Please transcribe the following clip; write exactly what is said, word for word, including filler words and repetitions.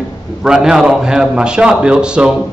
Right now I don't have my shop built, so.